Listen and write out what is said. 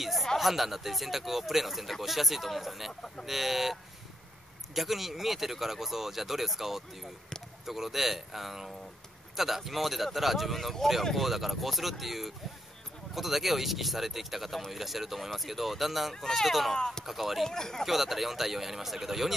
判断だったり選択を、プレーの選択をしやすいと思うんですよね。で、逆に見えてるからこそ、じゃあどれを使おうっていうところで、ただ今までだったら自分のプレーはこうだからこうするっていうことだけを意識されてきた方もいらっしゃると思いますけど、だんだんこの人との関わり、今日だったら4対4やりましたけど、4人。